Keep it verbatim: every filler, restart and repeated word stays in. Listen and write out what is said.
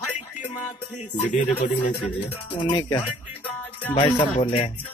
Video recording नहीं कीजिए। उन्हीं क्या भाई साहब बोले हैं।